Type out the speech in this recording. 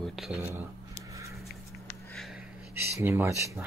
Будет снимать.